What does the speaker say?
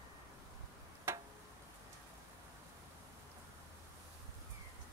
(no speech)